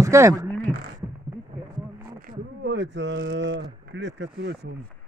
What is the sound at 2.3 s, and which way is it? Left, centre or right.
Speech, right.